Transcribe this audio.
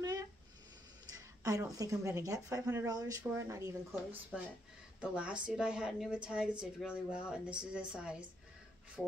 It. I don't think I'm going to get $500 for it, not even close, but the last suit I had new with tags did really well, and this is a size 4.